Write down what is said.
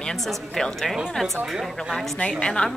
Audience is building, and it's a pretty relaxed night, and I'm